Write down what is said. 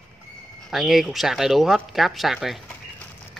Tai nghi cục sạc đầy đủ hết, cáp sạc này.